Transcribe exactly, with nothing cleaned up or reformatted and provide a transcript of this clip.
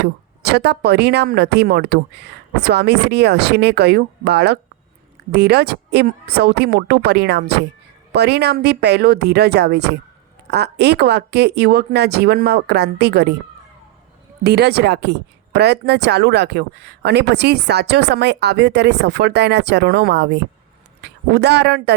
છું, છતાં પરિણામ નથી મળતું. સ્વામીશ્રીએ હસીને કહ્યું, બાળક, ધીરજ એ સૌથી મોટું પરિણામ છે. પરિણામથી પહેલો ધીરજ આવે છે. આ એક વાક્યે યુવકના જીવનમાં ક્રાંતિ કરી. ધીરજ રાખી, પ્રયત્ન ચાલુ રાખ્યો અને પછી સાચો સમય આવ્યો ત્યારે સફળતા એના ચરણોમાં આવી. ઉદાહરણ.